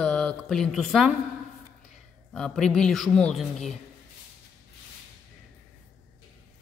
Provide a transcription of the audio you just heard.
К плинтусам прибили шумолдинги.